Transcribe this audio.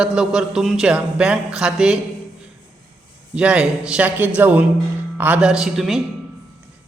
लवकर तुमच्या बँक खाते जे आहे शाखेत जाऊन आधारशी तुम्ही.